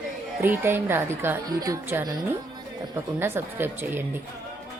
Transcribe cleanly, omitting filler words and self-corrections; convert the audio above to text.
Free time Radhika YouTube ఛానల్ని తప్పకుండా subscribe చేయండి.